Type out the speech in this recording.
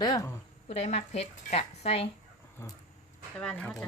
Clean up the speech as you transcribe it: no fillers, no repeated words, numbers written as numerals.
เด้อ ผู้ใดมักเผ็ดกะใส่ แต่ว่านี่ ครับผม